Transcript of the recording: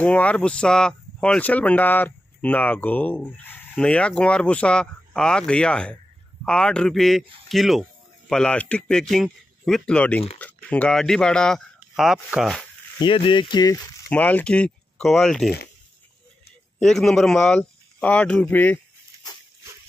ग्वार भूसा होलसेल भंडार नागौर। नया ग्वार भूसा आ गया है, 8 रुपये kilo, plastic packing with loading, गाड़ी भाड़ा आपका। ये देखिए माल की क्वालिटी, एक नंबर माल, 8 रुपये।